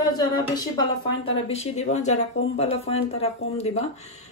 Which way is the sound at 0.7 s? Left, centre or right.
Left.